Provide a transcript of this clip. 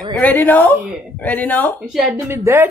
Ready now? Yeah. Ready now? You should do me dirt.